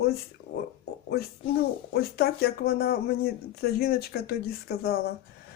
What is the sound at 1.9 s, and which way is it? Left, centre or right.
Speech, left.